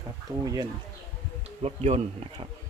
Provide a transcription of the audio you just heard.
ครับตู้เย็น รถยนต์นะครับ